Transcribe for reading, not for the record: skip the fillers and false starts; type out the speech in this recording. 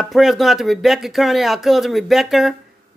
Prayers going out to Rebecca Kearney, our cousin Rebecca.